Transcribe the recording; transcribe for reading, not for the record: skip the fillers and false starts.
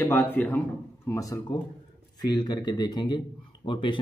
के बाद फिर हम मसल को फील करके देखेंगे और पेशेंट।